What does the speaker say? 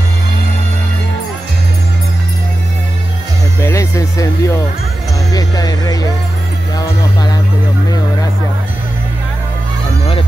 El Belén se encendió, la fiesta de Reyes. Ya vamos para adelante, Dios mío, gracias. Las mejores.